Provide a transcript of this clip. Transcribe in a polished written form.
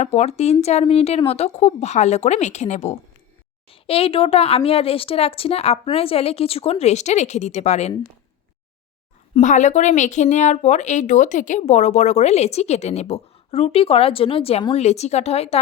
পর 3-4 মিনিটের মতো খুব ভালো করে মেখে নেব। এই ডোটা আমি আর রেস্টে রাখছি না, আপনারাই চাইলে কিছুক্ষণ রেস্টে রেখে দিতে পারেন। ভালো করে মেখে নেওয়ার পর এই ডো থেকে বড় বড় করে লেচি কেটে নেব। রুটি করার জন্য যেমন লেচি কাটা হয় তার